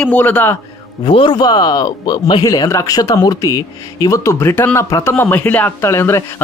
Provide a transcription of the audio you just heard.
ಮೂಲದ ಓರ್ವ ಮಹಿಳೆ ಅಂದ್ರೆ ಅಕ್ಷತಾ ಮೂರ್ತಿ ಇವತ್ತು ಬ್ರಿಟನ್ನ ಪ್ರಥಮ ಮಹಿಳೆ ಆಗ್ತಾಳೆ ಅಂದ್ರೆ.